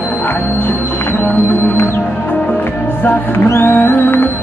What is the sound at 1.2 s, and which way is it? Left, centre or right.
Music, left.